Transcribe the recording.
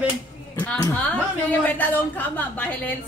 Ajá, sí, es verdad, don Cama, bájele el